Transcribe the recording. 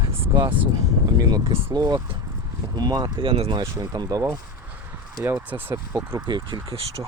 Скасу, амінокислот, гумати. Я не знаю, що він там давав. Я оце все покропив тільки що.